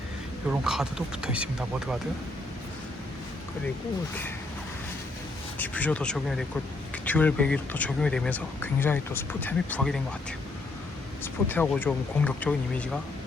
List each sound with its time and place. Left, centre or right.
0.6 s speech: centre
5.5 s speech: centre
11.2 s speech: centre